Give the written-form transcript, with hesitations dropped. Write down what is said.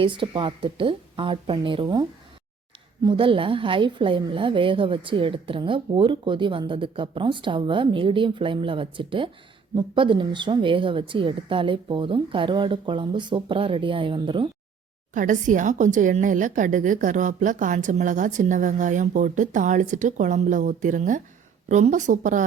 Taste பார்த்துட்டு add பண்ணிடுவோம். முதல்ல ஹை ஃப்ளேமில் வேக வச்சு எடுத்துருங்க. ஒரு கொதி வந்ததுக்கப்புறம் ஸ்டவ்வை மீடியம் ஃப்ளேமில் வச்சுட்டு 30 நிமிஷம் வேக வச்சு எடுத்தாலே போதும். கருவாடு குழம்பு சூப்பராக ரெடியாகி வந்துடும். கடைசியாக கொஞ்சம் எண்ணெயில் கடுகு, கருவேப்பிலை, காஞ்ச மிளகாய், சின்ன வெங்காயம் போட்டு தாளிச்சிட்டு குழம்புல ஊற்றிருங்க. ரொம்ப சூப்பராக.